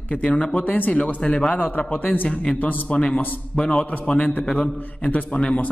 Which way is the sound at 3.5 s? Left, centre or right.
Centre.